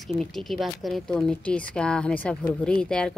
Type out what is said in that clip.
इसकी मिट्टी की बात करें तो मिट्टी इसका हमेशा भुरभुरी ही तैयार।